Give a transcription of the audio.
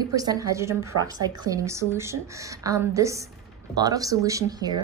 3% hydrogen peroxide cleaning solution. This bottle of solution here.